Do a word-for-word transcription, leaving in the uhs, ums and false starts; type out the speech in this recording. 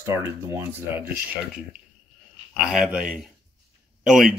Started the ones that I just showed you. I have a L E